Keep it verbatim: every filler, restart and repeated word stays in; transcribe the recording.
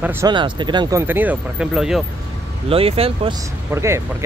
Personas que crean contenido, por ejemplo yo, lo dicen, pues ¿por qué? Porque